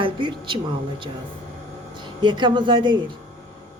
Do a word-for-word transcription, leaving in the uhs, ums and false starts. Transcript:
Bir çim alacağız. Yakamıza değil.